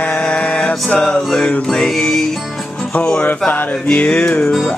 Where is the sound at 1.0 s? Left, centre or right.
Centre.